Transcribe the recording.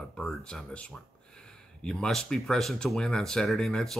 Birds on this one. You must be present to win on Saturday night's